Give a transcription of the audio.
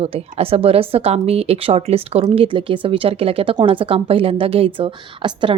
होते. असं बरंचसं काम मी एक शॉर्टलिस्ट करून घेतलं की असं विचार केला की आता कोणाचं काम पहिल्यांदा घ्यायचं, अस्तर.